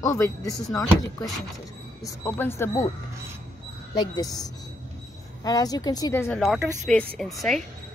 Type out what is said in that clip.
Oh wait, this is not a request sensor. This opens the boot like this. And as you can see, there's a lot of space inside.